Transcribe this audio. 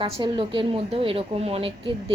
কাছের লোকের মধ্যেও এরকম অনেককে।